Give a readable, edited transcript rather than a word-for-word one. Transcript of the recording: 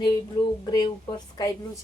Navy blue, grey ઉપર sky blue છે.